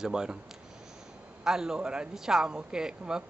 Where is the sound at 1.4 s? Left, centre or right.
Centre.